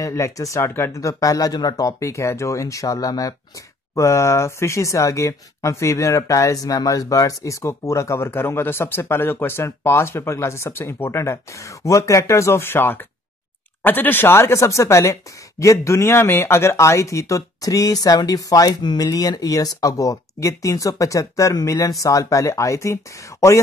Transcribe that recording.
Lecture start करते हैं। तो पहला जो मेरा टॉपिक है, जो इंशाल्लाह मैं फिशेस से आगे amphibian, reptiles, mammals, birds, इसको पूरा कवर करूंगा। तो सबसे पहले जो question past paper class सबसे इंपॉर्टेंट है वो है characters of shark. अच्छा, जो शार्क है सबसे पहले ये दुनिया में अगर आई थी तो 375 million years ago, ये 375 मिलियन साल पहले आई थी और ये।